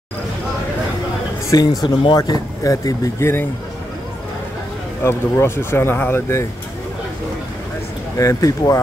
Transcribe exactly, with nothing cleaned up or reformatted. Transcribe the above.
Scenes from the market at the beginning of the Rosh Hashanah holiday. And people are